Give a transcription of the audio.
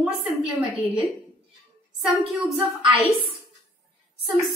More simpler material, some cubes of ice, some